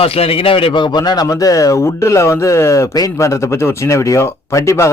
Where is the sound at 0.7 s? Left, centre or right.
Left.